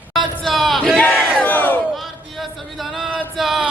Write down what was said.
भारतीय संविधानाचा.